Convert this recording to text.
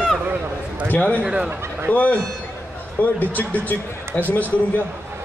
क्या रे? ओए ओए, डिचिक डिचिक SMS करूं क्या?